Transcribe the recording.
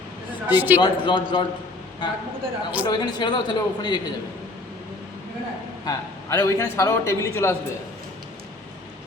Stick. Rod, rod, rod. হ্যাঁ, ওটা ওইখানে ছেড়ে দাও, তাহলে ওখানেই রেখে যাবে। হ্যাঁ, আরে ওইখানে ছাড়ো, টেবিলই চলে আসবে।